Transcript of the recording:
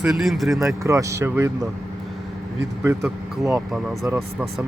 Циліндрі найкраще видно відбиток клапана. Зараз на сам.